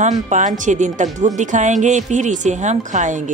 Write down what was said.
हम 5-6 दिन तक धूप दिखाएंगे, फिर इसे हम खाएंगे।